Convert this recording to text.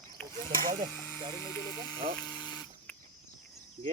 जाऊ दे. हो.